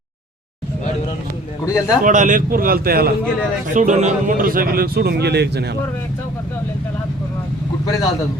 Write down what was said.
कुठे गेलता? सोडायला एक पोर घालता याला सोडून, मोटरसायकल सोडून गेले एक जण याला. कुठपर्यंत आलता तू?